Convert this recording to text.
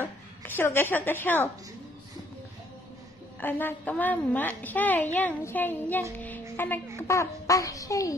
Kesel, kesel, kesel. Anak mama sayang, sayang. Anak papa sayang.